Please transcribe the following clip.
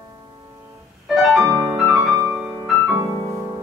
(no speech)